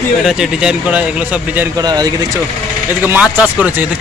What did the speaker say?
এটা হচ্ছে ডিজাইন করা, এগুলো সব ডিজাইন করা। এদিকে দেখছো, এদিকে মাছ চাষ করেছে।